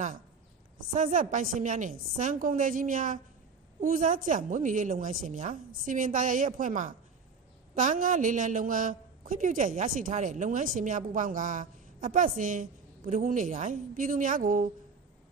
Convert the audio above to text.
ဆန်စက်ပိုင်ရှင်များနှင့် စံကုန်သည်ကြီးများ ဦးစားကြမွေးမြူရေးလုပ်ငန်းရှင်များ စီပင်တာယာရေးအဖွဲ့မှ သားငါးလေလံလုပ်ငန်းခွင့်ပြုချက်ရရှိထားတဲ့လုပ်ငန်းရှင်များပူးပေါင်းကအပတ်စဉ်ဗုဒ္ဓဟူးနေ့တိုင်းပြည်သူများကို။